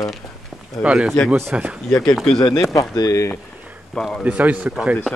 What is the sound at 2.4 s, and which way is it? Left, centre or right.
Speech, left.